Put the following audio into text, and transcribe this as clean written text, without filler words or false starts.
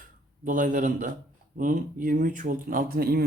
Dolaylarında bunun 23 voltun altına inmemesi.